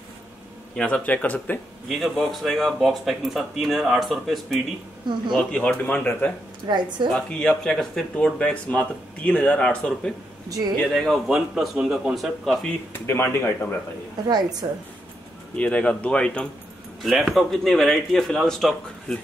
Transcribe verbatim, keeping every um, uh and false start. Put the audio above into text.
यहाँ से आप चेक कर सकते हैं। ये जो बॉक्स रहेगा बॉक्स पैकिंग साथ तीन हजार आठ सौ रुपये स्पीडी, बहुत ही हॉट डिमांड रहता है। Right sir. बाकी ये आप चेक कर सकते हैं टोट बैग्स मात्र तीन हजार आठ सौ रुपये। जी। ये रहेगा one plus one का कॉन्सेप्ट, काफी डिमांडिंग आइटम रहता है ये। Right sir. ये रहेगा दो आइटम। लैपटॉप की इतनी वैरायटी है, फिलहाल स्टॉक।